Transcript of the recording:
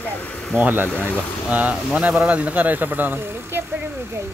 മോഹൻലാൽ. ആ, ഇവ മോനെ പറയടാ, നിനക്കാരാ ഇഷ്ടപ്പെട്ടാണ്? എനിക്കെപ്പോഴും വിജയ്.